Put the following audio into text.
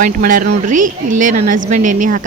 Point ಮಾಡ್ಯಾರ ನೋಡ್ರಿ. ಇಲ್ಲೇ ನನ್ನ ಹಸ್ಬೆಂಡ್ ಎಣ್ಣೆ ಹಾಕ.